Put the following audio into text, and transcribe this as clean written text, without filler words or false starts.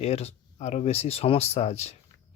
এর আরও বেশি সমস্যা আছে।